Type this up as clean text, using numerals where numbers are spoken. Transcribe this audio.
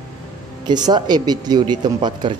Kisah Ebit Lew di tempat kerja.